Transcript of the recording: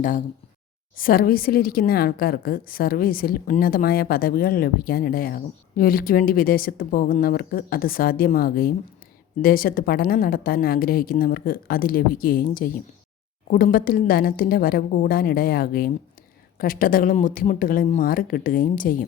ഉണ്ടാകും. സർവീസിലിരിക്കുന്ന ആൾക്കാർക്ക് സർവീസിൽ ഉന്നതമായ പദവികൾ ലഭിക്കാനിടയാകും. ജോലിക്ക് വേണ്ടി വിദേശത്ത് പോകുന്നവർക്ക് അത് സാധ്യമാകുകയും വിദേശത്ത് പഠനം നടത്താൻ ആഗ്രഹിക്കുന്നവർക്ക് അത് ലഭിക്കുകയും ചെയ്യും. കുടുംബത്തിൽ ധനത്തിന്റെ വരവ് കൂടാനിടയാകുകയും കഷ്ടതകളും ബുദ്ധിമുട്ടുകളും മാറിക്കിട്ടുകയും ചെയ്യും.